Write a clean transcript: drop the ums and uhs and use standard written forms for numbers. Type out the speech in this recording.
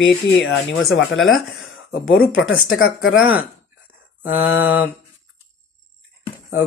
නිවස වටලලා බොරු ප්‍රොටෙස්ට් එකක් කරා.